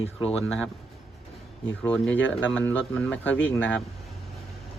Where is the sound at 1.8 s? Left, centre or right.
Centre.